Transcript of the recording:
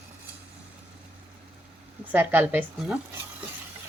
ఒకసారి కలిపేసుకుందాం.